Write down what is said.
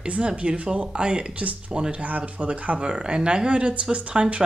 Isn't that beautiful? I just wanted to have it for the cover, and I heard it's with time